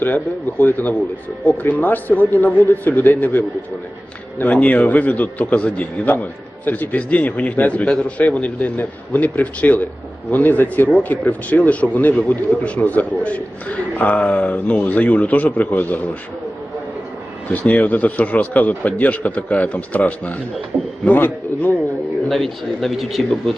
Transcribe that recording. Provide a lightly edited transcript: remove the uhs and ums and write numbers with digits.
Потреби виходити на вулицю. Окрім нас сьогодні на вулицю людей не виведуть вони. Нема Они мотивації. Выведут только за деньги, да? Мы? То есть без денег у них нет людей. Без грошей вони людей не, вони привчили. Вони за ці роки привчили, що вони виводять виключно за гроші. А, ну, за Юлю тоже приходят за гроши? То есть мне вот это все, что рассказывают, поддержка такая там страшная. Нема? Ну, Навіть у ті